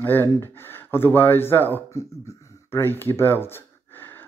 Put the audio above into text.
And otherwise that'll break your belt.